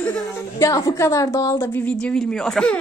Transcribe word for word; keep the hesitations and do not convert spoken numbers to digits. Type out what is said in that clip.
Ya bu kadar doğal da bir video bilmiyorum.